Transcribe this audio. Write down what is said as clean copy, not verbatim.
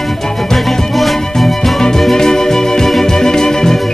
The breaking point.